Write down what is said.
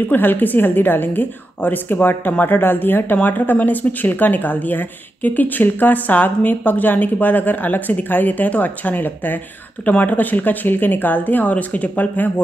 बिल्कुल हल्की सी हल्दी डालेंगे और इसके बाद टमाटर डाल दिया है। टमाटर का मैंने इसमें छिलका निकाल दिया है क्योंकि छिलका साग में पक जाने के बाद अगर अलग से दिखाई देता है तो अच्छा नहीं लगता है। तो टमाटर का छिलका छील के निकाल दें और इसके जो पल्प हैं वो।